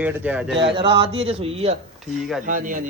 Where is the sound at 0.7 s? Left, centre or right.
Right.